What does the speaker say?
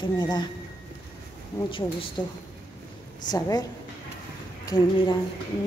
Que me da mucho gusto saber que miran.